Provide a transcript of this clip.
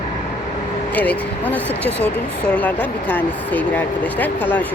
Evet, bana sıkça sorduğunuz sorulardan bir tanesi sevgili arkadaşlar. Kalanşo.